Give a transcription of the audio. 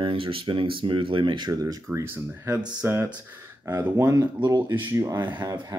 Bearings are spinning smoothly. Make sure there's grease in the headset. The one little issue I have had